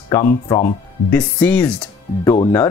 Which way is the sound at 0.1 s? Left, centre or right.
Centre.